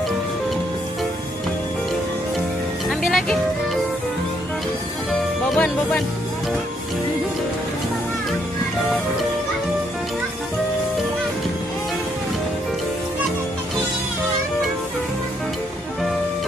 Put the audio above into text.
Ambil lagi. Boban, boban.